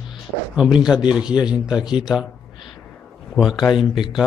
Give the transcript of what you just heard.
Uma brincadeira aqui, a gente tá aqui, tá? Com a KMPK.